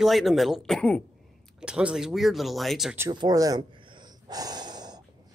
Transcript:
Light in the middle. Tons of these weird little lights, or 2 or 4 of them.